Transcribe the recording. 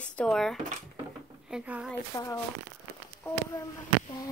Store, and I go over my bed.